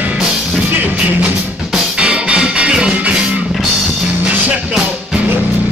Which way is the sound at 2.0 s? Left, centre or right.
Right.